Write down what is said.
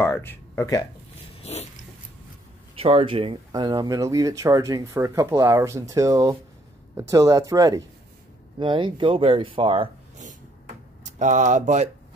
Charge. Okay. Charging, and I'm going to leave it charging for a couple hours until that's ready. Now, I didn't go very far, but